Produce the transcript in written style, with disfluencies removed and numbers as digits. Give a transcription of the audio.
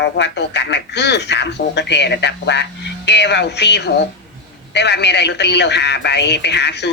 เพราะว่าโตกันน่ะคือ 36 กะแท้นะจ๊ะ เพราะว่าแกเว้า 46 แต่ว่าแม่ได้ลอตเตอรี่แล้วห้าใบ ไปหาซื้